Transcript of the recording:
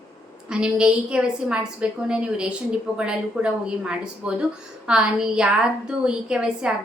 ನಿಮಗೆ eKYC ಮಾಡಿಸ್ಬೇಕು ಅಂದರೆ ನೀವು ರೇಷನ್ ಡಿಪೋಗಳಲ್ಲೂ ಕೂಡ ಹೋಗಿ ಮಾಡಿಸ್ಬೋದು. ನೀವು ಯಾರ್ದು eKYC.